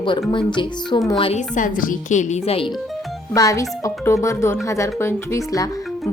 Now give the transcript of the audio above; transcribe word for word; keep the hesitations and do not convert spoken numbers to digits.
म्हणजे सोमवारी साजरी केली जाईल. बावीस ऑक्टोबर दोन हजार पंचवीसला.